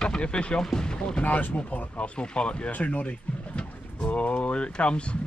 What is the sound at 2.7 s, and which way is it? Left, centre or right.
Speech, left.